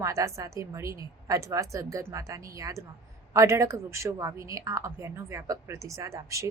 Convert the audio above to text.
માતા સાથે મળીને અથવા સદગત માતાની યાદમાં અઢળક વૃક્ષો વાવીને આ અભિયાનનો વ્યાપક પ્રતિસાદ આપશે.